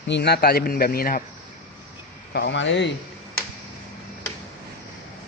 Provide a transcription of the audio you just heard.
นี่หน้าตาจะเป็นแบบนี้นะครับ ถอดออกมาเลย